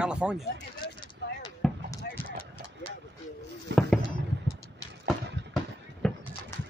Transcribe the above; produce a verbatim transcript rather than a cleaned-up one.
California.